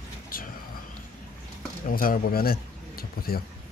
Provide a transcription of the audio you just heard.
자, 영상을 보면은, 자, 보세요.